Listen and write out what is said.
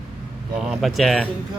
อ๋อประแจ